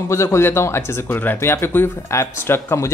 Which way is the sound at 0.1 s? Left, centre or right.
Left.